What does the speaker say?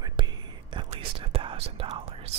Would be at least $1,000.